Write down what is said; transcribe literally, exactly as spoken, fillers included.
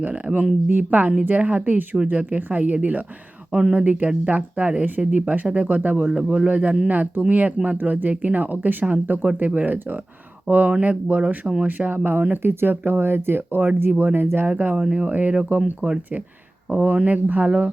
গেল এবং দীপা নিজের হাতেই সূর্যকে খাইয়ে দিল। অন্যদিকে ডাক্তার এসে দীপার সাথে কথা বললো, বললো জানি না তুমি একমাত্র যে কিনা ওকে শান্ত করতে পেরেছ। ও অনেক বড় সমস্যা বা অনেক কিছু একটা হয়েছে ওর জীবনে, যার কারণে ও এরকম করছে। ও অনেক ভালো।